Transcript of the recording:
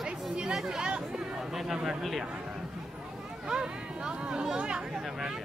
哎，起来起来了。哦，那上面是俩的。那上面俩。